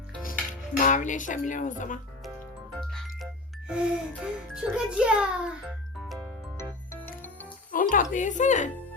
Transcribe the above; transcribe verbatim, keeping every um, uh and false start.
Mavileşebilir o zaman. Çok acı. Oğlum tatlı yesene.